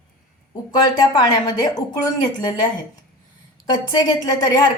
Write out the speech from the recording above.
उकळत्या पाण्यामध्ये उकळून घेतलेले आहेत. कच्चे घेतले तरी हरकत.